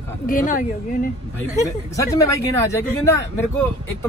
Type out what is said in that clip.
घिन आ गई होगी उन्हें। भाई सच में भाई घिन आ जाए, क्योंकि ना मेरे को एक तो।